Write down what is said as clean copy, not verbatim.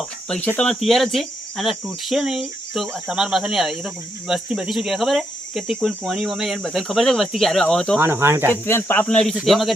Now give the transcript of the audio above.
પૈસા તમારે તૈયાર જ છે અને આ તૂટશે નહીં તો તમારા માથે નહીં આવે. એ તો વસ્તી બધી શું કહે ખબર હે કે તે કોઈ પોણી અમે એને બધાને ખબર છે કે વસ્તી ક્યારે આવો હતો હાણો, હાણો. કે તેને પાપ નડ્યું છે તેમાં કે.